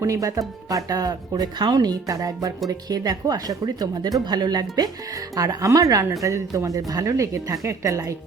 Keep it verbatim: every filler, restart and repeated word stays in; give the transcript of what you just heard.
বাটা বাটা করে খাওনি, তারা একবার করে খেয়ে দেখো, আশা করি তোমাদেরও ভালো লাগবে। আর আমার রান্নাটা যদি তোমাদের ভালো লেগে থাকে, একটা লাইক।